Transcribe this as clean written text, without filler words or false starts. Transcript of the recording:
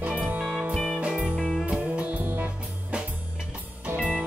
(no speech)